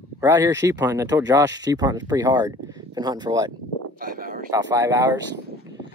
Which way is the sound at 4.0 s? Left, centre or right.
Right.